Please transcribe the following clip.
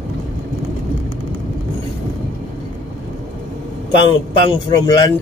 Pang from London.